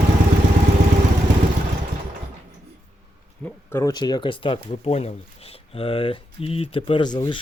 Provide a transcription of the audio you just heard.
Ну, коротше, якось так, ви поняли. І тепер залишилось.